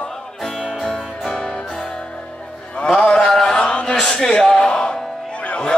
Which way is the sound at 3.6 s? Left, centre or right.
Left.